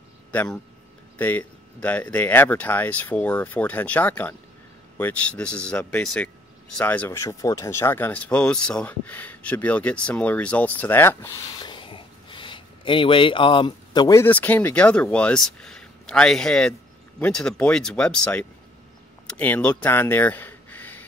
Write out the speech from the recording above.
They advertise for a 410 shotgun, which this is a basic size of a 410 shotgun, I suppose, so should be able to get similar results to that. Anyway, the way this came together was I had went to the Boyd's website and looked on there.